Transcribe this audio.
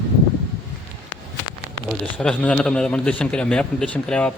હવે સરસ મજાના તમને દર્શન કર્યા, મેં પણ દર્શન કર્યા.